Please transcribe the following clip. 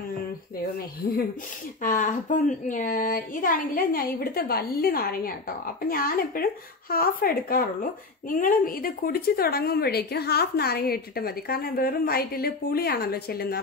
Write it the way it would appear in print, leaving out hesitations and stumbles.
ദൈവമേ. അപ്പം ഇതാണെങ്കിൽ ഞാൻ ഇവിടുത്തെ വലിയ നാരങ്ങ കേട്ടോ. അപ്പം ഞാനെപ്പോഴും ഹാഫ് എടുക്കാറുള്ളൂ. നിങ്ങളും ഇത് കുടിച്ചു തുടങ്ങുമ്പോഴേക്കും ഹാഫ് നാരങ്ങ ഇട്ടിട്ട് മതി. കാരണം വെറും വയറ്റിൽ പുളിയാണല്ലോ ചെല്ലുന്നത്.